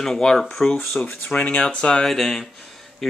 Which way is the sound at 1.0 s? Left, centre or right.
Left.